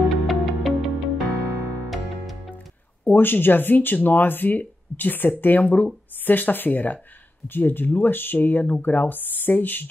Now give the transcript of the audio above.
Hoje, dia 29 de setembro, sexta-feira, dia de lua cheia no grau 6